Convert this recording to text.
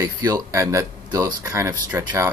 They feel, and that those kind of stretch out.